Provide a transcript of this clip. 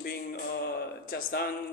Being just done.